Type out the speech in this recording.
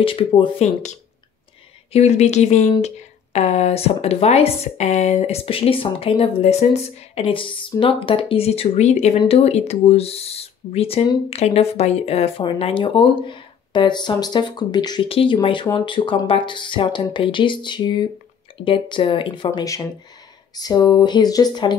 Rich People Think. He will be giving some advice and especially some kind of lessons, and it's not that easy to read, even though it was written kind of by for a 9-year-old, but some stuff could be tricky. You might want to come back to certain pages to get the information. So he's just telling